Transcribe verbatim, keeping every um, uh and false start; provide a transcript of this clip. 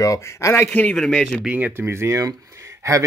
And I can't even imagine being at the museum, having